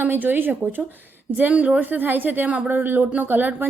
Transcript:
તમે જોઈ શકો છો, જેમ રોસ્ટ થાય છે તેમ આપણો લોટનો કલર પણ.